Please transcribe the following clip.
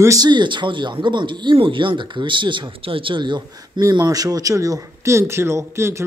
格式也超级两个房间一模一样的格式也超在这里哦，密码锁这里哦，电梯楼。